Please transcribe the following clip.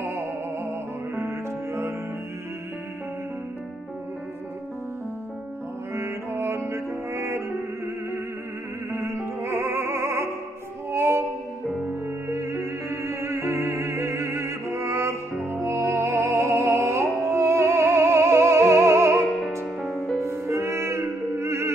Der Liebe, ein Angebinde vom lieben Hand.